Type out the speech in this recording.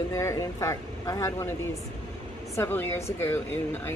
In there, and in fact, I had one of these several years ago and I